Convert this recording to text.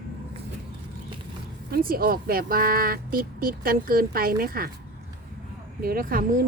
มันสิออกแบบว่าติดติดกันเกินไปไหมค่ะ เดี๋ยวนะคะมือ